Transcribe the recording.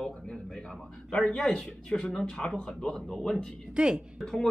我肯定是没啥毛病，但是验血确实能查出很多很多问题。对，通过。